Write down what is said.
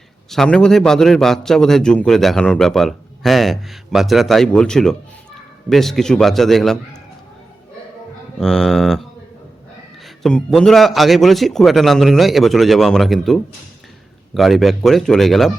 সামনে বোধহয় বাঁদরের বাচ্চা বোধহয় জুম করে দেখানোর ব্যাপার। হ্যাঁ, বাচ্চারা তাই বলছিল। বেশ কিছু বাচ্চা দেখলাম। তো বন্ধুরা, আগেই বলেছি খুব একটা নান্দনিক নয়। এবার চলে যাবো আমরা কিন্তু গাড়ি ব্যাক করে চলে গেলাম।